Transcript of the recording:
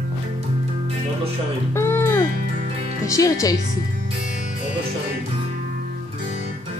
עוד לא שרים. תשאיר צ'ייסי. עוד לא שרים.